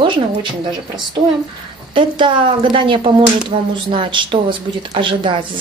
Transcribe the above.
Очень даже простое. Это гадание поможет вам узнать, что вас будет ожидать.